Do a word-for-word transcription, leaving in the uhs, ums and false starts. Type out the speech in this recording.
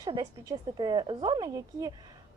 Десь підчистити зони, які.